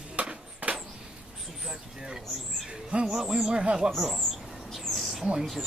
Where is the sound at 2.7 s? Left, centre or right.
Right.